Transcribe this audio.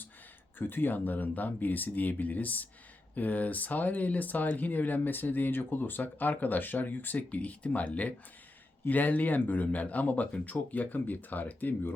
Kötü yanlarından birisi diyebiliriz. Sare ile Salih'in evlenmesine değinecek olursak arkadaşlar, yüksek bir ihtimalle ilerleyen bölümlerde, ama bakın çok yakın bir tarih demiyorum.